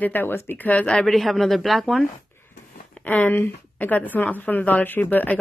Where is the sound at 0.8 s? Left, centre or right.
Left.